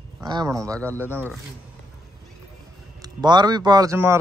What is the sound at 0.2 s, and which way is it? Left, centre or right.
Speech, centre.